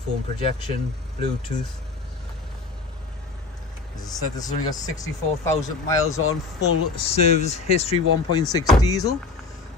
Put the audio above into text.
Phone projection, Bluetooth. As I said, this has only got 64,000 miles on, full service history, 1.6 diesel.